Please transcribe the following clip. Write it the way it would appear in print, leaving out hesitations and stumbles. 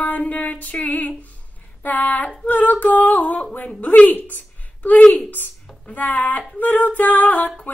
Yonder tree. That little goat went bleat, bleat. That little duck